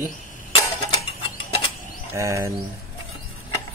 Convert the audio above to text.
And